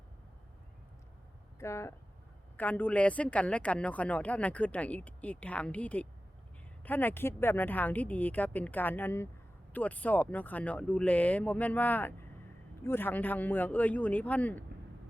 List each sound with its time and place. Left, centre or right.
1.5 s a woman's voice: centre